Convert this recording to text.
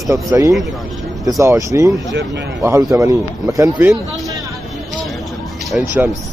96 29 81. المكان فين؟ عين شمس.